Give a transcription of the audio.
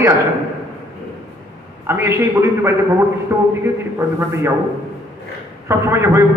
আসেন। আমি এসেই বলি, তুই বাড়িতে খবর দিস তো দিকে, ওখানটা যাবো। সবসময় যে হয়ে।